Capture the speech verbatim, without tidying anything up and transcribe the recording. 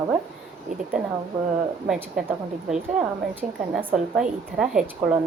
ಇದಕ್ಕೆ ನಾವು ಮೆಣ್ಸಿನ್ಕಾಯಿ ತೊಗೊಂಡಿದ್ವಲ್ಲ ರೀ, ಆ ಮೆಣ್ಸಿನ್ಕಾಯನ್ನ ಸ್ವಲ್ಪ ಈ ಥರ ಹೆಚ್ಕೊಳ್ಳೋಣ.